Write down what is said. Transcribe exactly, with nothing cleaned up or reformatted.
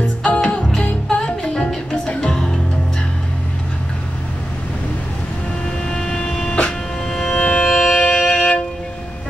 It's okay by me. It was a long time ago.